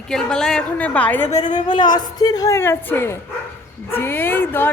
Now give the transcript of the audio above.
বিকেলবেলায় এখন বাইরে বেরোবে বলে অস্থির হয়ে গেছে। যেই।